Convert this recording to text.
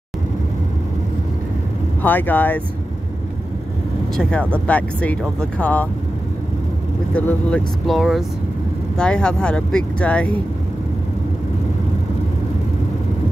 Hi guys, check out the back seat of the car with the little explorers. They have had a big day.